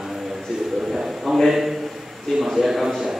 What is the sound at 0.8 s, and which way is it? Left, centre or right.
Bird, centre.